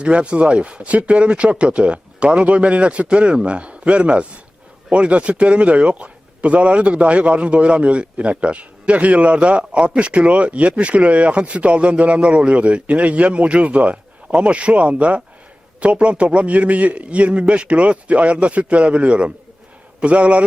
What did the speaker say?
Gibi hepsi zayıf. Süt verimi çok kötü. Karnı doymayan inek süt verir mi? Vermez. O yüzden süt verimi de yok. Bızağları dahi karnını doyuramıyor inekler. Önceki yıllarda 60 kilo, 70 kiloya yakın süt aldığım dönemler oluyordu. İnek yem ucuzdu. Ama şu anda toplam 20-25 kilo ayarında süt verebiliyorum. Bızağları